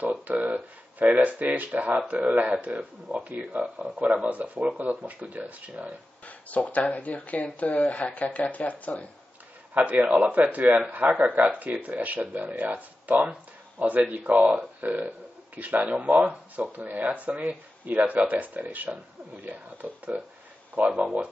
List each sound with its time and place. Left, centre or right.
0.3 s speech: right
3.3 s speech: centre
4.1 s speech: right
6.2 s speech: left
9.8 s speech: right